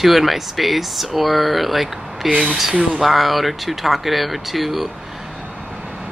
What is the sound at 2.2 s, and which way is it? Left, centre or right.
Speech, right.